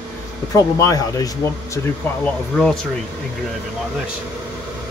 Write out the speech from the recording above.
The problem I had is want to do quite a lot of rotary engraving like this.